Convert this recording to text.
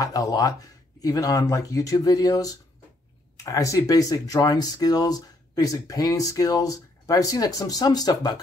A lot, even on like YouTube videos. I see basic drawing skills, basic painting skills, but I've seen like some stuff about